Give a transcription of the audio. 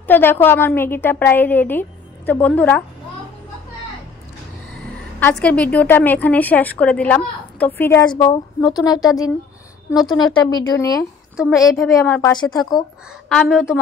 তো দেখো আমার ম্যাগিটা প্রায় রেডি। তো বন্ধুরা, আজকের ভিডিওটা আমি এখানে শেষ করে দিলাম। তো ফিরে আসবো নতুন একটা দিন, নতুন একটা ভিডিও নিয়ে। তোমরা এইভাবে আমার পাশে থাকো, আমিও তোমার।